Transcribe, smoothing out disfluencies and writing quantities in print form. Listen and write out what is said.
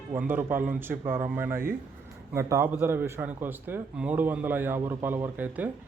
100 రూపాయల నుంచి ప్రారంభమైనాయి. ఇంకా టాప్ ధర విషయానికి వస్తే 350 రూపాయల వరకు అయితే.